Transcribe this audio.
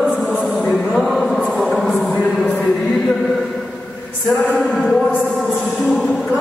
Nós condenamos, nós colocamos o dedo na ferida. Será que não dói ser prostituta?